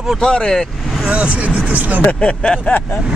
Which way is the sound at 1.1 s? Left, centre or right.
Right.